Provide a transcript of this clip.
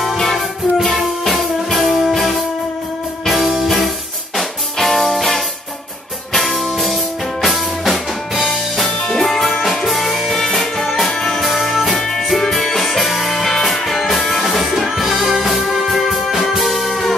Promise. We were driven to be satisfied.